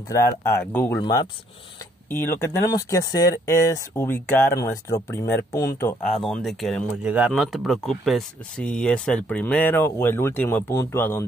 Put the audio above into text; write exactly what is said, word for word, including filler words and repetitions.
Entrar a Google Maps y lo que tenemos que hacer es ubicar nuestro primer punto a donde queremos llegar. No te preocupes si es el primero o el último punto a donde.